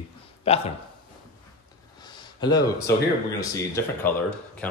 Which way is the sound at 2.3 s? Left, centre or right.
Centre.